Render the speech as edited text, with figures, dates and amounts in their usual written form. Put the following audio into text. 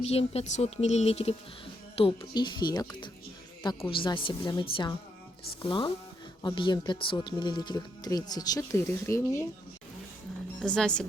Об'єм 500 мл. Топ Ефект. Також засіб для миття скла, об'єм 500 мл, 34 гривні. Засіб.